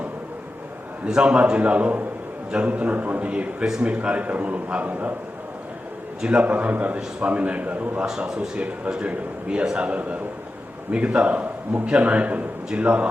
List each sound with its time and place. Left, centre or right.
1.1 s a man's voice: right
6.2 s a man's voice: right
8.3 s a man's voice: centre